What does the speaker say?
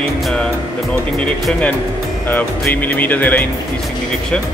In the northing direction and 3 millimeters error in easting direction.